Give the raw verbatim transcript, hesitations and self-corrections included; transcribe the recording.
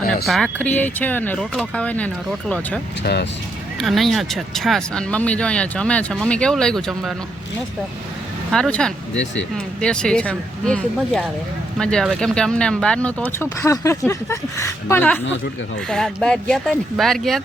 અને ભાખરી છે અને રોટલો ખાવાય ને એનો રોટલો છે. છાસ. અને અહીંયા છે છાશ. અને મમ્મી જો અહીંયા જમે છે. મમ્મી, કેવું લાગ્યું જમવાનું? મસ્ત. સારું છે ને? દેશી. હમ, દેશી છે. દેશી મજા આવે. મજા આવે, કેમ કે અમને આમ બહારનું તો ઓછું ભાવે. પણ નો છૂટકે ખાવું. પણ આ બહાર ગયા તા ને. બહાર ગયા.